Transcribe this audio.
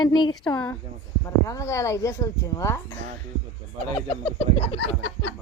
అంటే నీకు ఇష్టమా? మరి కందకాయలు అవి తీసుకొచ్చావా? తీసుకొచ్చా. బడాయి జమ్మకి ఫ్రై అంటే చాలా ఇష్టం.